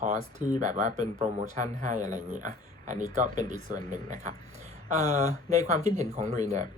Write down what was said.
อร์สที่แบบว่าเป็นโปรโมชั่นให้อะไรอย่างนี้อ่ะอันนี้ก็เป็นอีกส่วนหนึ่งนะครับ ในความคิดเห็นของหนุ่ยเนี่ย